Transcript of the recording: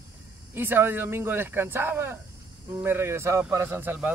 Y sábado y domingo descansaba, me regresaba para San Salvador.